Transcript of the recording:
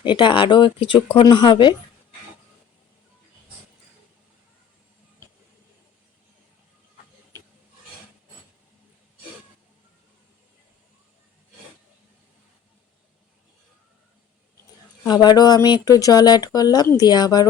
এটা আরও কিছুক্ষণ হবে। আবারও আমি একটু জল অ্যাড করলাম, দিয়ে আবারও।